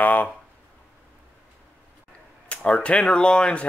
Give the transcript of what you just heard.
Our tenderloins